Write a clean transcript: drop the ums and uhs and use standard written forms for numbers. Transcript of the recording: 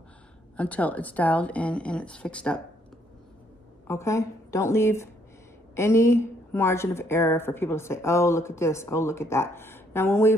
until it's dialed in and it's fixed up. Okay? Don't leave any margin of error for people to say, oh, look at this, oh, look at that. Now, when we